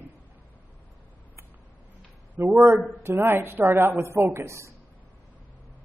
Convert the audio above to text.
The word tonight start out with focus.